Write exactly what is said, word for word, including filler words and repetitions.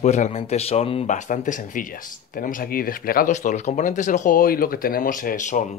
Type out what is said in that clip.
Pues realmente son bastante sencillas. Tenemos aquí desplegados todos los componentes del juego y lo que tenemos son